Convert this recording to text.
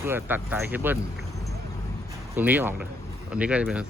เพื่อตัดสายเคเบิล ตรงนี้ออกนะอันนี้ก็จะเป็น